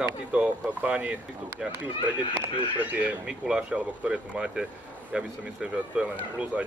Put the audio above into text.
Títo páni stupňa, či už pre deti, či už pre tie Mikuláše, alebo ktoré tu máte, ja by som myslel, že to je len plus aj.